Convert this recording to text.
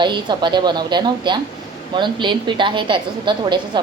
काही चपात्या बनवल्या नव्हत्या, म्हणून प्लेन पीठ आहे त्याचंसुद्धा थोड्याशा.